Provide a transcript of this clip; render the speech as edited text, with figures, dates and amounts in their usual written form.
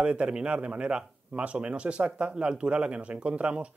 Determinar de manera más o menos exacta la altura a la que nos encontramos.